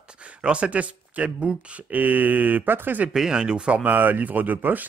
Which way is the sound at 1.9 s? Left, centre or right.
Right.